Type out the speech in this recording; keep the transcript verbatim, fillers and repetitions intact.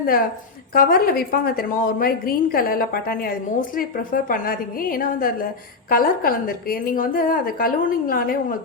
இந்த கவரில் விற்பாங்க தெரியுமா, ஒரு மாதிரி க்ரீன் கலரில் பட்டாணி, அது மோஸ்ட்லி ப்ரிஃபர் பண்ணாதீங்க. ஏன்னா வந்து அதில் கலர் கலந்துருக்கு. நீங்கள் வந்து அதை கழுவுனீங்களாலே உங்களுக்கு.